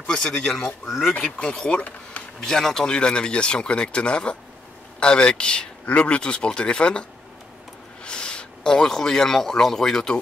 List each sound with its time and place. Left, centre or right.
0.0 s a man's voice: centre
0.8 s speech: centre
1.1 s speech: left
2.4 s speech: centre